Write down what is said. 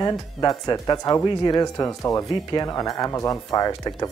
And that's it. That's how easy it is to install a VPN on an Amazon Firestick device.